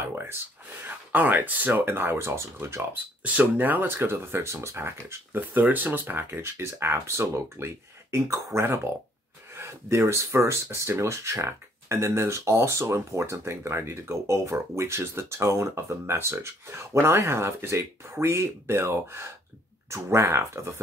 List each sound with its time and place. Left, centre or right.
0.1 s speech: right
3.2 s speech: right
5.4 s speech: right